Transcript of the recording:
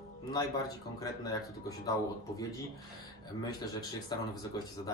Najbardziej konkretne, jak to tylko się dało, odpowiedzi. Myślę, że Krzysiek stanął na wysokości zadania.